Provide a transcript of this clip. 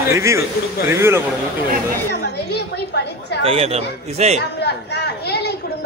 ரிவ்யூவில் போகணும், யூடியூப்ல போகணும். நம்ம வெளியே போய் படிச்சா கை காட்டுறான் இசை. நான் ஏழை குடும்ப.